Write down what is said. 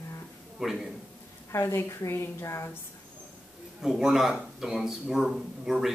That? What do you mean? How are they creating jobs? Well, we're not the ones, we're raising.